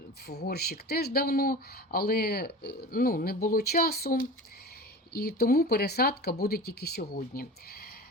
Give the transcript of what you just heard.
В горщик теж давно, але ну, не було часу, і тому пересадка буде тільки сьогодні.